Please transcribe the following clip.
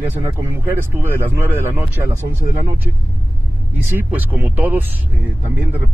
A cenar con mi mujer, estuve de las 9 de la noche a las 11 de la noche. Y sí, pues como todos, también de repente.